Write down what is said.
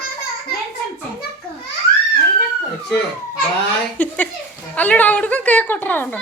ಏನ್ ಚಮಚ? ಬಾಯ್. ಅಲ್ಲಿ ಆ ಹುಡುಗನ್ ಕೈ ಕೊಟ್ರ ಅವನು.